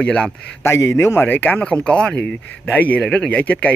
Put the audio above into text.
Giờ làm, tại vì nếu mà rễ cám nó không có thì để vậy là rất là dễ chết cây.